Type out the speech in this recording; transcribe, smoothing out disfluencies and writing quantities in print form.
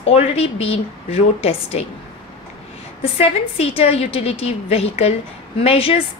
Already been road testing. The 7-seater utility vehicle measures